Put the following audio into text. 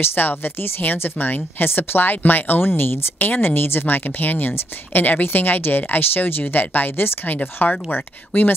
Yourself that these hands of mine has supplied my own needs and the needs of my companions. In everything I did, I showed you that by this kind of hard work we must